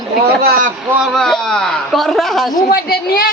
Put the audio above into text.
করা করা করা হাসি। মোবাইলটা নিয়ে।